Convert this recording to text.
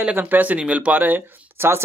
लेकिन पैसे नहीं मिल पा रहे। साथ।